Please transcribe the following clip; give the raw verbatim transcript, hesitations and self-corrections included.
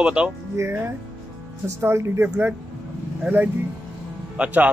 बताओ। ये है अस्पताल D D flat L I T. अच्छा।